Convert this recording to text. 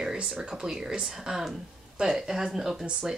Or a couple years, but it has an open slit.